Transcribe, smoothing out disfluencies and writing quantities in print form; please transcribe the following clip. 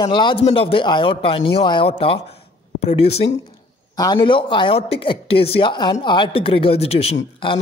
Enlargement of the aorta, neo-aorta, producing annulo-aortic ectasia and aortic regurgitation.